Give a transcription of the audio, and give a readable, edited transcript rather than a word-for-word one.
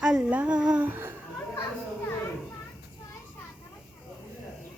আল্লাহ।